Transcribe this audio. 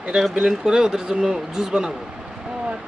এটাকে ব্লেন্ড করে ওদের জন্য জুস বানাবো। ও।